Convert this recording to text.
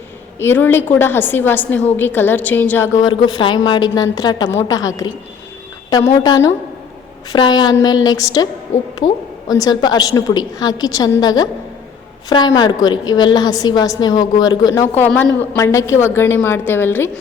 ಈರುಳ್ಳಿ ಕೂಡ ಹಸಿ ವಾಸನೆ ಹೋಗಿ ಕಲರ್ ಚೇಂಜ್ ಆಗೋವರೆಗೂ ಫ್ರೈ ಮಾಡಿದ ನಂತರ ಟೊಮೊಟೊ ಹಾಕ್ರಿ. ಟೊಮೊಟಾನು ಫ್ರೈ ಆದಮೇಲೆ ನೆಕ್ಸ್ಟ್ ಉಪ್ಪು, ಒಂದು ಸ್ವಲ್ಪ ಅರ್ಶಿನ ಪುಡಿ ಹಾಕಿ ಚೆಂದಾಗ ಫ್ರೈ ಮಾಡ್ಕೊರಿ. ಇವೆಲ್ಲ ಹಸಿ ವಾಸನೆ ಹೋಗುವವರೆಗೂ. ನಾವು ಕಾಮನ್ ಮಂಡಕ್ಕಿ ಒಗ್ಗರಣೆ ಮಾಡ್ತೇವಲ್ರಿ.